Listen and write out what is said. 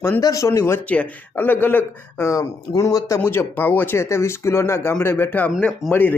1500ની વચ્ચે અલગ અલગ ગુણવત્તા મુજબ ભાવો છે તે 20 કિલોના ગામડે બેઠા અમને મળી.